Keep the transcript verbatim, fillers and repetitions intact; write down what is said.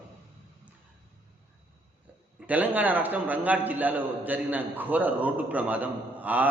తెలంగాణ రాష్ట్రం రంగారెడ్డి జిల్లాలో జరిగిన ఘోర రోడ్డు ప్రమాదం.